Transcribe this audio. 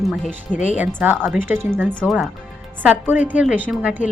महेश हिरे यांचा अभिष्टचिंतन सोहळा सातपूर येथील रेशीमगाठी.